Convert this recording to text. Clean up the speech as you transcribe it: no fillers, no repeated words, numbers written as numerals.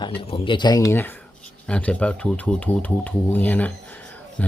เนี่ยผมจะใช้อย่างนี้นะ เสร็จแล้วถูถูถูถูถูอย่างเงี้ยนะ